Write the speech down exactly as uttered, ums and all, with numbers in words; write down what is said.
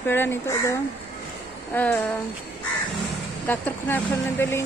ᱯᱮᱲᱟ ᱱᱤᱛᱚᱜ ᱫᱚ ᱰᱟᱠᱛᱟᱨ ᱠᱷᱟᱱᱟ ᱠᱷᱚᱱ ᱫᱚᱞᱤᱧ।